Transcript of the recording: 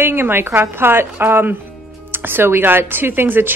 In my crock pot. So we got two things of